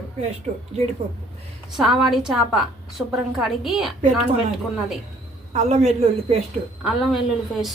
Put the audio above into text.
Paste, జీడిపప్పు. సావాడి చేప శుభ్రం కడిగి నానబెట్టుకున్నది. అల్లం వెల్లుల్లి పేస్టు. అల్లం వెల్లుల్లి పేస్ట్.